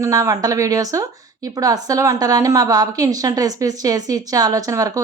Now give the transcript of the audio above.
నా వంటల వీడియోస్ ఇప్పుడు అస్సలు వంటరాని మా బాబుకి ఇన్స్టెంట్ రెసిపీస్ చేసి ఇచ్చే ఆలోచన వరకు.